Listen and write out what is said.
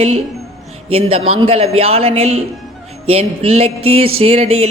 இந்த மங்கள வியாழனில் என் பிள்ளைக்கு ஷீரடியில்.